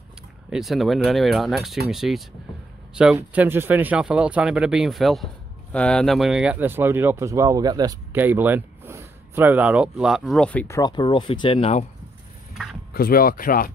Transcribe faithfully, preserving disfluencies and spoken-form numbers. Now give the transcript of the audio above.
It's in the window anyway, right next to me seat. So Tim's just finishing off a little tiny bit of beam fill, uh, and then we're gonna get this loaded up as well. We'll get this gable in, throw that up, like rough it, proper rough it in now, because we are crap.